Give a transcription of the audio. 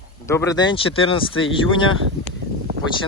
Добрий день, 14 июня.